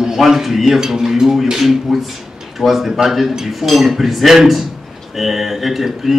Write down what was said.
We want to hear from you, your inputs towards the budget before we present at a